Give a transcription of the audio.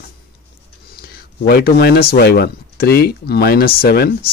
Y2 minus y1, 3 minus 7.